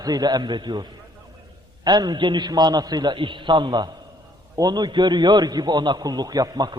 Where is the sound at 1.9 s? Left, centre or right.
Right.